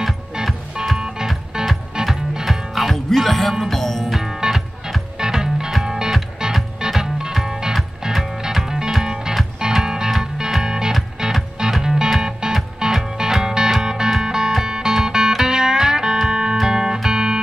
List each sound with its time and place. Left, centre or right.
2.4 s music: centre
4.4 s music: centre